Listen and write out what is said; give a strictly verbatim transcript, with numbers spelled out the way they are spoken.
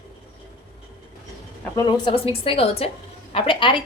આપણો લોટ સરસ મિક્સ થઈ ગયો છે. આપણે આ રીતે.